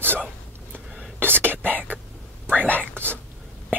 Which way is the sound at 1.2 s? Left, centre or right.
Right.